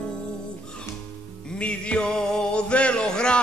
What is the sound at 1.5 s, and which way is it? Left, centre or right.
Music, centre.